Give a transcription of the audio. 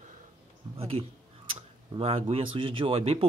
Aqui. Uma aguinha suja de óleo, bem pouco.